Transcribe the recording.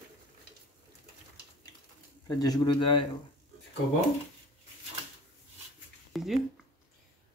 Pra desgrudar ela. Ficou bom?